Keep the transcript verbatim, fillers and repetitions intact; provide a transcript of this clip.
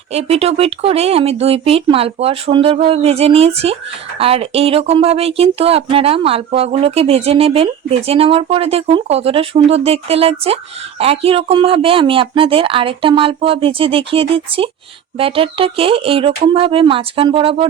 এপিট ওপিট করে আমি দুই পিঠ মালপোয়া সুন্দরভাবে ভেজে নিয়েছি। আর এই রকমভাবেই কিন্তু আপনারা মালপোয়াগুলোকে ভেজে নেবেন। ভেজে নেওয়ার পরে দেখুন কতটা সুন্দর দেখতে লাগছে। একই রকমভাবে আমি আপনাদের আরেকটা মালপোয়া ভেজে দেখিয়ে দিচ্ছি। ব্যাটারটাকে এইরকমভাবে মাঝখান বরাবর।